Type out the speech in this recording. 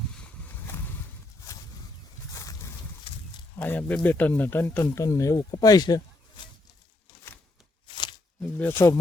અહીંયા બે બે ટન ને ત્રણ ત્રણ ટન ને એવું કપાય છે. બેસો.